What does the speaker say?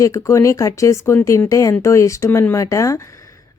చెక్కుకొని cut చేసుకొని తింటే ఎంతో ఇష్టం అనమాట.